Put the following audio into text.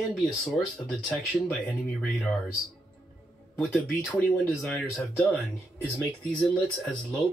Be a source of detection by enemy radars. What the B-21 designers have done is make these inlets as low